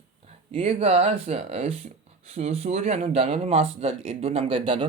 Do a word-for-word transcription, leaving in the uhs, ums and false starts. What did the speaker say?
ಈಗ ಸ- ಸು- ಸೂರ್ಯನು ಧನುರ್ಮಾಸದಲ್ಲಿ ಇದ್ದು ನಮಗೆ ಧನುರ್.